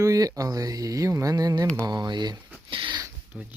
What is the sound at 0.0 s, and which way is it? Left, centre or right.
Speech, right.